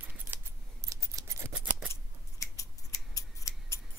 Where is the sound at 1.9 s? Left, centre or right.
Left.